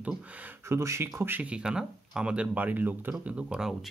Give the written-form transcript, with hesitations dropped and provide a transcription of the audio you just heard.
শুধু শিক্ষক শিক্ষিকা না, আমাদের বাড়ির লোকদেরও কিন্তু করা উচিত।